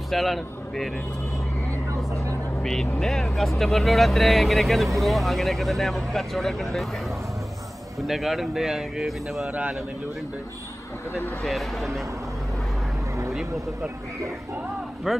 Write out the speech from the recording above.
സ്റ്റാളാണ് പേര്. പിന്നെ കസ്റ്റമറിനോട് അത്ര എങ്ങനെയൊക്കെ നിൽക്കണോ അങ്ങനെയൊക്കെ തന്നെ നമുക്ക് കച്ചവടമൊക്കെ ഉണ്ട്. പുന്നക്കാടുണ്ട് ഞങ്ങൾക്ക്, പിന്നെ വേറെ ആലനെല്ലൂരുണ്ട്, ഒക്കെ തന്നെ പേരൊക്കെ തന്നെ. പൂരിയും മൊത്തം. ഇവിടെ.